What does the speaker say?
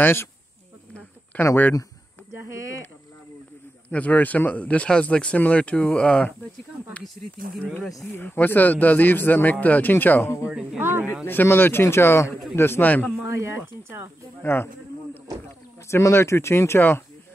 Nice. Kind of weird. Jahe. It's very similar. This has like similar to what's the leaves that make the cincau? Similar cincau, the slime. Oh yeah, cincau. Yeah. Similar to cincau.